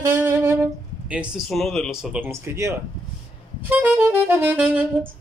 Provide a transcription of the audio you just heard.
Este es uno de los adornos que lleva.